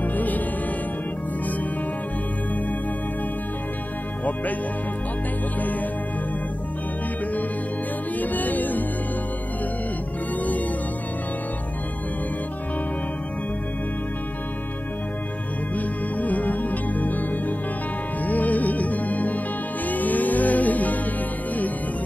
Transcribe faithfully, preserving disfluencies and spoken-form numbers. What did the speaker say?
Obey, obey, obey.